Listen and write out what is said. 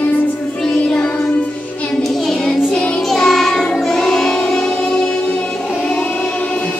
For freedom, and they can't take that away.